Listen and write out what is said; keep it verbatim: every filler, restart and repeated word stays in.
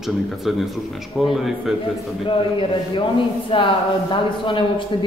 Učenika srednje stručne škole i pet predstavnika. Broj radionica, da li su one uopšte